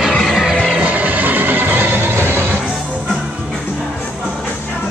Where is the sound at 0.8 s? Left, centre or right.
Right.